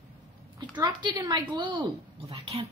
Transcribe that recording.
I dropped it in my glue. Well, that can't